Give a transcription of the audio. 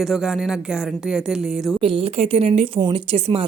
లేదో కానీ నాకు గ్యారంటీ అయితే లేదు. పిల్లలకైతేనండి ఫోన్ ఇచ్చేసి.